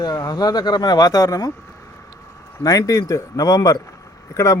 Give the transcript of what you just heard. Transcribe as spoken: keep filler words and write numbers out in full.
ఆహ్లాదకరమైన వాతావరణము. Nineteenth November ఇక్కడ.